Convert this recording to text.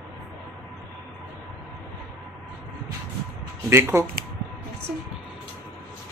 देखो।